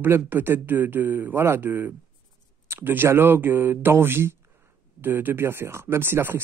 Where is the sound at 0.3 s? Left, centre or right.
Right.